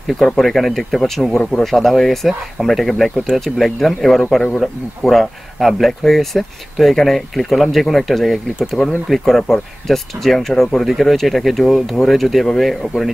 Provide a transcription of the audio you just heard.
Click করার পর এখানে দেখতে পাচ্ছেন উপরে পুরো সাদা হয়ে গেছে। আমরা এটাকে ব্ল্যাক করতে যাচ্ছি, ব্ল্যাক দিলাম। এবার উপরে পুরো ব্ল্যাক হয়ে গেছে। তো এখানে ক্লিক করলাম, যে কোনো একটা জায়গায় ক্লিক করতে পারবেন। ক্লিক করার পর জাস্ট যে অংশটা উপরের দিকে রয়েছে এটাকে ধরে যদি এভাবে উপরে।